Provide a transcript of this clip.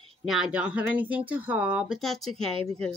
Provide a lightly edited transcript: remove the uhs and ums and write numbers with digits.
Now, I don't have anything to haul, but that's okay because